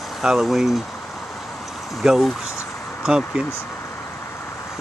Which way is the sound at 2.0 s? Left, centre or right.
Centre.